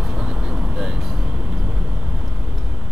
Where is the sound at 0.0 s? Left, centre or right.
Centre.